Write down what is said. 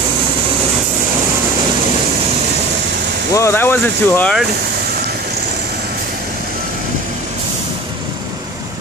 Whoa, that wasn't too hard.